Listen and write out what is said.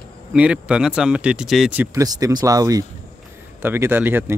Mirip banget sama Dedi Jaya Jibles tim Slawi. Tapi kita lihat nih.